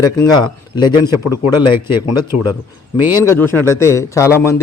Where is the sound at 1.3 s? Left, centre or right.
Left.